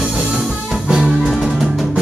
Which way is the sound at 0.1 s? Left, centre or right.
Centre.